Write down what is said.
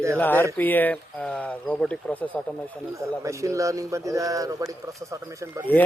ಎಲ್ಲ RPA, robotic process automation ಅಂತೆಲ್ಲ. Machine learning ಬಂದಿದೆ, robotic process automation ಬಂದಿದೆ.